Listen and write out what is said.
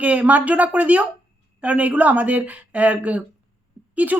মার্জনা করে দিও, কারণ এগুলো আমাদের কিছু।